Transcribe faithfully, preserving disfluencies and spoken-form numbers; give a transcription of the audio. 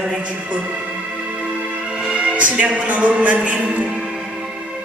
Чехотку. Шляпу на лоб надвинута.